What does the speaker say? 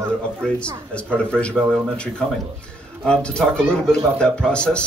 Other upgrades as part of Fraser Valley Elementary coming. To talk a little bit about that process,